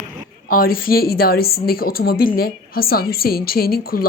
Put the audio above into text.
Arifiye idaresindeki otomobille Hasan Hüseyin Ç'nin kullandığı.